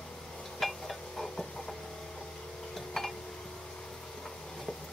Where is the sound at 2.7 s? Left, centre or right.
Centre.